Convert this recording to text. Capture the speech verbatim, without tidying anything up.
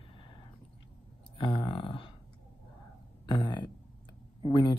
Uh, uh, we need.